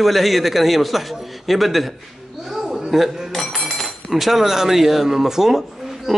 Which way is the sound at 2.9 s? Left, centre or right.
Centre.